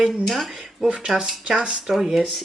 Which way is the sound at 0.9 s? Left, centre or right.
Right.